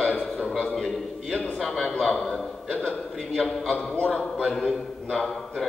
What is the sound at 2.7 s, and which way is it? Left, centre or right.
Speech, left.